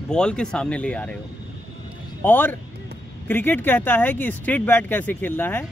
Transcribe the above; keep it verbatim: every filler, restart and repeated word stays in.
Ball के सामने ले आ रहे हो। और क्रिकेट कहता है कि स्ट्रेट बैट कैसे खेलना है।